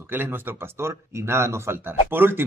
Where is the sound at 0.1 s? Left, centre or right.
Right.